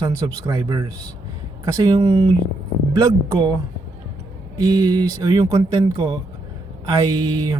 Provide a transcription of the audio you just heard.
Subscribers. Kasi yung vlog ko is, o yung content ko ay